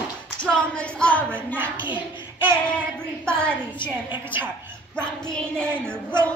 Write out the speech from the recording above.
Drummers are a knocking, everybody jam, air guitar, rocking and a rolling.